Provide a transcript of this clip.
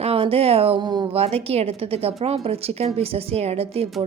நான் வந்து வதக்கி எடுத்ததுக்கப்புறம் அப்புறம் சிக்கன் பீசஸையும் எடுத்து.